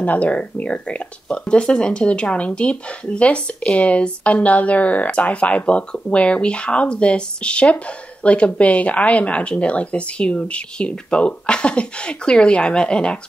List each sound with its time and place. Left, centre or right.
0.0 s speech: left